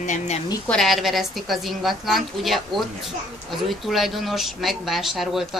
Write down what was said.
Nem, nem. Mikor árverezték az ingatlant, ugye ott az új tulajdonos megvásárolta.